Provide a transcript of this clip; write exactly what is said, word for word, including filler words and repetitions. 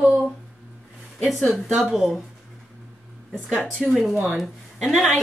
It's a double. It's got two in one. And then I